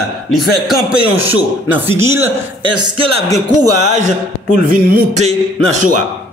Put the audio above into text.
li fè kanpe yon cho nan figi l, èske l ap gen kouraj pou l vin moute nan cho a?